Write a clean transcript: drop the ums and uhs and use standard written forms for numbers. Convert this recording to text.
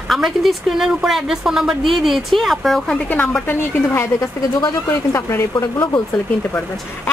আমরা কিন্তু স্ক্রিনের উপরে address, phone number দিয়ে দিয়েছি, আপনারা ওখান থেকে নাম্বারটা নিয়ে কিন্তু ভাইয়াদের কাছ থেকে যোগাযোগ করে কিন্তু আপনারা এই প্রোডাক্টগুলো হোলসেলে কিনতে পারবেন।